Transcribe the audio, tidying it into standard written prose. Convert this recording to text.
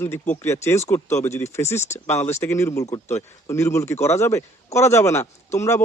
রাজনৈতিক প্রক্রিয়া চেঞ্জ করতে হবে যদি ফ্যাসিস্ট বাংলাদেশ থেকে নির্মূল করতে হয়। তো নির্মূল কি করা যাবে? করা যাবে না। তোমরা।